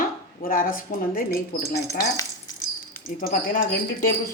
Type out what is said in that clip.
ஒரு அரை ஸ்பூன் வந்து நெய் போட்டுக்கலாம். இப்போ பார்த்தீங்கன்னா 2 டேபிள்.